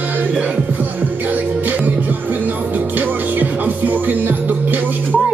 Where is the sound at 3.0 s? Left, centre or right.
Right.